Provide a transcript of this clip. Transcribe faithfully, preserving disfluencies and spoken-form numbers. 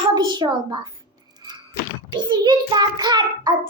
Ama bir şey olmaz. Bizi lütfen kalp atın.